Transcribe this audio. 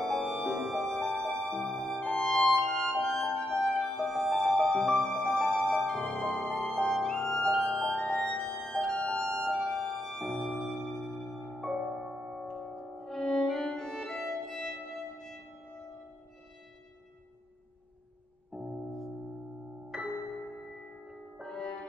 (no speech)